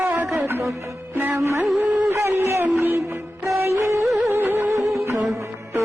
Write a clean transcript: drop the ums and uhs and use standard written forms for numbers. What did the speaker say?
സ്വപ്നമംഗല്യ നിദ്രയിൽ.